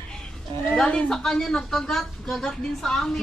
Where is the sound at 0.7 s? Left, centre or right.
Centre.